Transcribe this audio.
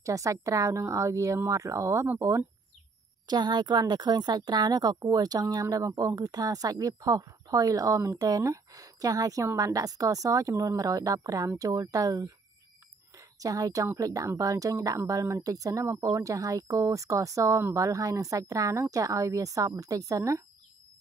ចាសាច់ត្រាវនឹងឲ្យវាម៉ត់ល្អបងប្អូន។ ចាហើយគ្រាន់តែឃើញសាច់ត្រាវនេះក៏គួរឲ្យចង់ញ៉ាំដែរបងប្អូន គឺថាសាច់វាផុសផុយល្អមែនទែនណា។ ចាហើយខ្ញុំបានដាក់ស្ករសចំនួន110ក្រាមចូលទៅ។ ចាហើយចង់ភ្លេចដាក់អំបិល អញ្ចឹងដាក់អំបិលបន្តិចសិនណាបងប្អូន។ ចាហើយកូរស្ករសអំបិលហើយនឹងសាច់ត្រាវហ្នឹង ចាឲ្យវាសព្វបន្តិចសិនណា។